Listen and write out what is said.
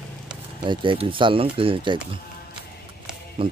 ហើយចែកពីសិលហ្នឹងគឺចែក។